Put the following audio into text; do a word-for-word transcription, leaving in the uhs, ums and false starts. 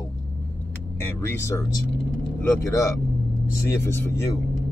And research. Look it up. See if it's for you.